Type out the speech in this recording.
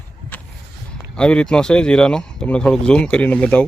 આવી રીતનો છે જીરાનો. તમને થોડુંક ઝૂમ કરીને બતાવું.